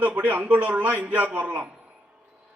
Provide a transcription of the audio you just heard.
படி அங்குள்ளவர்கள்லாம் இந்தியாவுக்கு வரலாம்.